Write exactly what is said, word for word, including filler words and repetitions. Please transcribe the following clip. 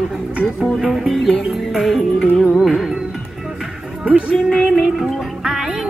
止不住的眼泪流。不是妹妹不爱。